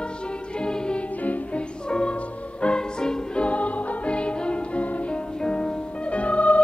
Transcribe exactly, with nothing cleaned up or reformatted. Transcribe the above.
She daily did resort, and sing blow away the morning dew.